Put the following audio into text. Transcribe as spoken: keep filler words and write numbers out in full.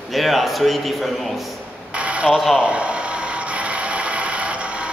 There are three different modes: Auto.